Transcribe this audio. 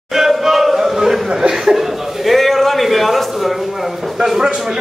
Ιορδάνη, μεγαλώσ' το τώρα, κουμπάρα. Θα σπρώξουμε λίγο.